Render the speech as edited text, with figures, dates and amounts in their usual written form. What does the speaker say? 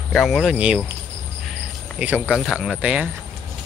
Rong rất là nhiều, khi không cẩn thận là té.